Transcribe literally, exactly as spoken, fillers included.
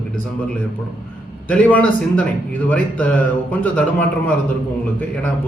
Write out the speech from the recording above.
டிசம்பரில் ஏற்படும். தெளிவான சிந்தனை. இதுவரை த கொஞ்சம் தடுமாற்றமாக இருந்திருக்கும் உங்களுக்கு. ஏன்னா.